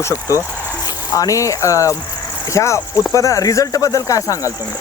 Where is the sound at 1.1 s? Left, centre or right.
Left.